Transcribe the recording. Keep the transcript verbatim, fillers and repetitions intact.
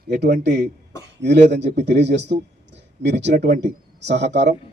ఎటువంటి ఇది లేదని చెప్పి తెలియజేస్తూ, మీరు ఇచ్చినటువంటి సహకారం.